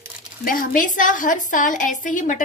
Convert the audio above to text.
मैं हमेशा हर साल ऐसे ही मटर।